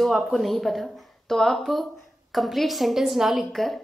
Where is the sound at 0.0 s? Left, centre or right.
Centre.